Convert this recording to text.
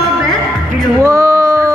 Whoa!